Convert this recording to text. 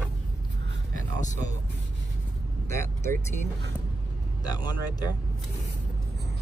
And also that 13, that one right there.